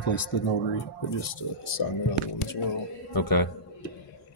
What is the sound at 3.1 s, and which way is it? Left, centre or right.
Speech, left.